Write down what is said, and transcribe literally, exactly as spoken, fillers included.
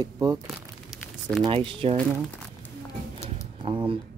Book. It's a nice journal. Um,